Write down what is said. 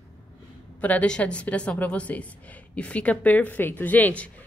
Pra deixar de inspiração pra vocês. E fica perfeito, gente.